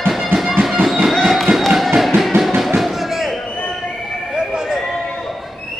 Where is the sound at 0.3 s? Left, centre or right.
Right.